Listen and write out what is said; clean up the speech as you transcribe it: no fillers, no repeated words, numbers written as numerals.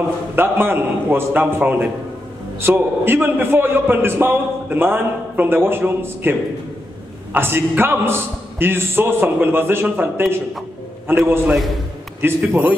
That man was dumbfounded. So even before he opened his mouth, the man from the washrooms came. As he comes, he saw some conversations and tension. And he was like, "These people know.